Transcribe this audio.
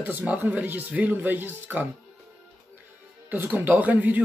Das machen, weil ich es will und weil ich es kann. Dazu kommt auch ein Video.